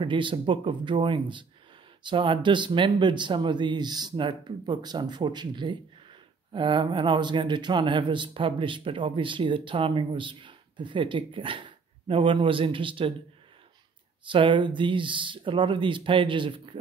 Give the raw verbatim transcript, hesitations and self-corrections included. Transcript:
Produce a book of drawings. So I dismembered some of these notebooks, unfortunately, um, and I was going to try and have this published, but obviously the timing was pathetic. No one was interested. So these, a lot of these pages have,